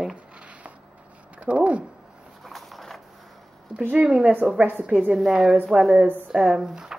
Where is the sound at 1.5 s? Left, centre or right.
Right.